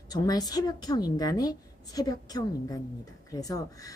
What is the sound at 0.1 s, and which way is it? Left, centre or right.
Speech, centre.